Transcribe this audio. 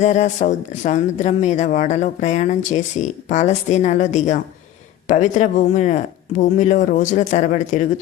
సముద్రం మీద ఓడలో ప్రయాణం చేసి పాలస్తీనాలో దిగాం. పవిత్ర భూమిలో రోజుల తరబడి తిరుగుతూ.